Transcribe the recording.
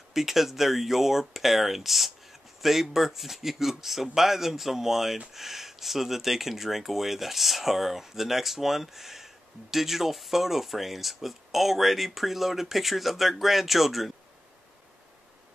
Because they're your parents. They birthed you, so buy them some wine so that they can drink away that sorrow. The next one, digital photo frames with already preloaded pictures of their grandchildren.